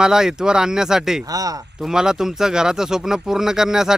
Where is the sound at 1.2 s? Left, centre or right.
Right.